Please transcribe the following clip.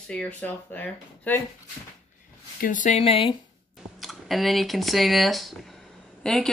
See yourself there. See? You can see me. And then you can see this. Then you can